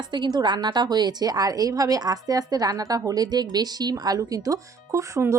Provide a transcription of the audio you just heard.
আস্তে কিন্তু রান্নাটা হয়েছে। আর এইভাবে আস্তে আস্তে রান্নাটা হলে দেখবে শিম আলু কিন্তু খুব সুন্দর।